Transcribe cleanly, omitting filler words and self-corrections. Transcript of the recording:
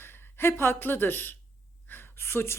Hep haklıdır. Suçlu.